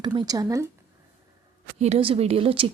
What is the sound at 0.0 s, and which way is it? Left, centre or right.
Speech, centre.